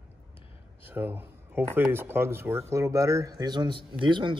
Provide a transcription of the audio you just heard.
So hopefully these plugs work a little better. These ones